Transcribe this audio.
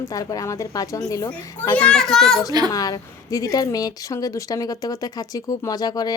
তারপরে আমাদের পাচন দিল, পাচনটা খেতে বসলাম। আর দিদিটার মেয়ের সঙ্গে দুষ্টামি করতে করতে খাচ্ছি, খুব মজা করে।